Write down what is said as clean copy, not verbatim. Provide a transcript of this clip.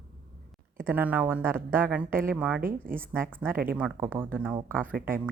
ಇದನ್ನು ನಾವು ಒಂದು ಅರ್ಧ ಗಂಟೆಯಲ್ಲಿ ಮಾಡಿ ಈ ಸ್ನ್ಯಾಕ್ಸ್ನ ರೆಡಿ ಮಾಡ್ಕೋಬೋದು ನಾವು ಕಾಫಿ ಟೈಮ್ಗೆ.